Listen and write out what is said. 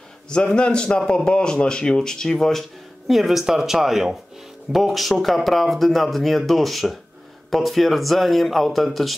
Zewnętrzna pobożność i uczciwość nie wystarczają. Bóg szuka prawdy na dnie duszy. Potwierdzeniem autentyczności.